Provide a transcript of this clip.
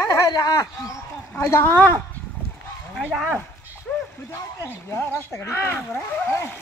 রাস্তাঘাট।